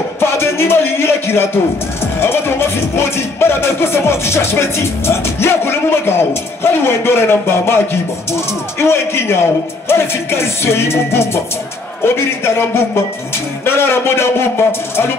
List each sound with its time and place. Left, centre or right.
0.2 s music: left
12.4 s music: left